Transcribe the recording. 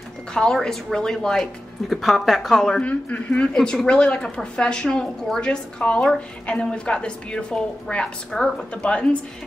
The collar is really like, you could pop that collar. It's really like a professional, gorgeous collar. And then we've got this beautiful wrap skirt with the buttons.